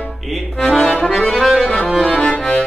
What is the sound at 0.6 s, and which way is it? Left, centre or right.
Accordion, centre.